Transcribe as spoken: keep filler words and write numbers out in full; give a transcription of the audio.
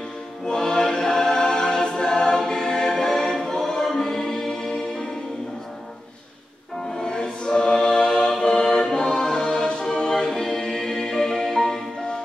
What hast thou given for me? I suffered much for thee.